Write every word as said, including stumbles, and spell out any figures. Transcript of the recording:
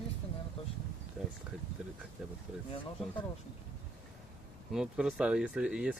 Наверное, точно. Сейчас хоть три- хотя бы тридцать Не, ну уже секунд. Хорошенький. Ну вот представь, если, если.